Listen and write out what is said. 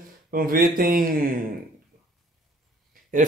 Vamos ver, tem. Ele é